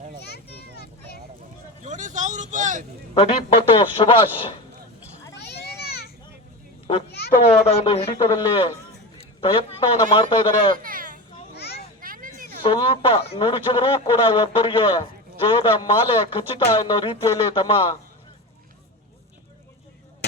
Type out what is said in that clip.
ಪ್ರದೀಪ್ ಮತ್ತು ಸುಭಾಷ್ ಉತ್ತಮವಾದ ಒಂದು ಹಿಡಿತದಲ್ಲಿ ಪ್ರಯತ್ನವನ್ನ ಮಾಡ್ತಾ ಇದ್ದಾರೆ. ಸ್ವಲ್ಪ ನುಡಿಸಿದರೂ ಕೂಡ ಒಬ್ಬರಿಗೆ ಜಯದ ಮಾಲೆ ಖಚಿತ ಎನ್ನುವ ರೀತಿಯಲ್ಲಿ ತಮ್ಮ.